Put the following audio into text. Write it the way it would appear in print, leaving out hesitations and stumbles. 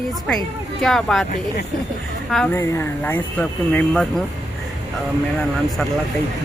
Is fine. क्या बात है आप? मैं लायंस क्लब के मेंबर हूँ। मेरा नाम सरला।